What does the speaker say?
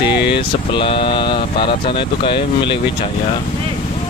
Di sebelah barat sana itu kayak milik Wijaya.